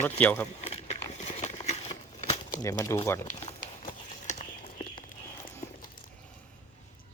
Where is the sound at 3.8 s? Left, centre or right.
Left.